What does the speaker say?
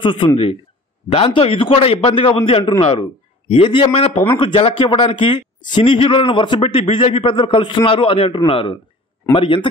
చూస్తుంది. దాంతో ఇది కూడా ఇబ్బందిగా ఉంది అంటున్నారు. ఏది ఏమైనా పవన్ కు జలక్ ఇవ్వడానికి సినీ హీరోలను వరుసపెట్టి బీజేపీ పెద్దలు కలుస్తున్నారు అని అంటున్నారు. మరి ఎంత